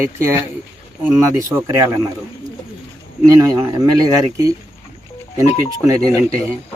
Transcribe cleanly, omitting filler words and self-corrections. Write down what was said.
ఉన్నది సౌకర్యాలు అన్నారు. నేను ఎమ్మెల్యే గారికి వినిపించుకునేది ఏంటంటే,